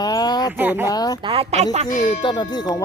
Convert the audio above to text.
เจิญนะ อันนี้คือเจ้าหน้าที่ของ